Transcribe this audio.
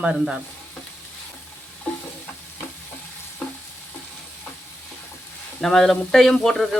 இருந்தாலும். நம்ம அதில் முட்டையும் போட்டிருக்க.